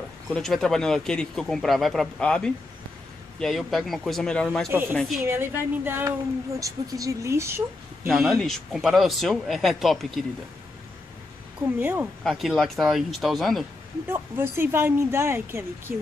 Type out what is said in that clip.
Quando eu estiver trabalhando aquele que eu comprar, vai pra Abby. E aí eu pego uma coisa melhor mais pra frente. Sim, ele vai me dar um notebook de lixo. Não, não é lixo. Comparado ao seu, é top, querida. Com o meu? Aquele lá que a gente tá usando? Não, você vai me dar aquele que eu